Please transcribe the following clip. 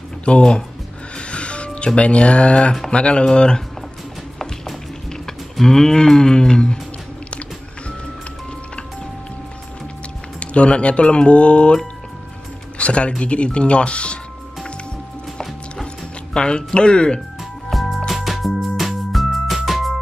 Tuh, cobain ya, makan lur. Donatnya tuh lembut, sekali gigit itu nyos, mantul.